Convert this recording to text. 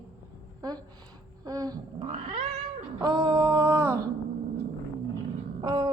โอ้ โอ้